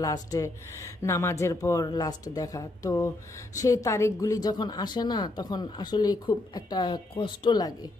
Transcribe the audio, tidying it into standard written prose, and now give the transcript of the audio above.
লাস্টে নামাজের পর লাস্ট দেখা। তো সেই তারিখগুলি যখন আসে না, তখন আসলে খুব একটা কষ্ট লাগে।